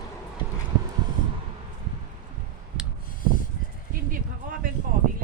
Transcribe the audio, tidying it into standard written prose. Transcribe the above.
กินดิบเขาก็ว่าเป็นปอบอีก